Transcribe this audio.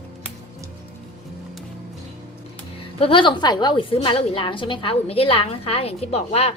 เพื่อนๆสงสัยว่าอุ๋ยซื้อมาแล้วอุ๋ยล้างใช่ไหมคะอุ๋ยไม่ได้ล้างนะคะ อย่างที่บอกว่า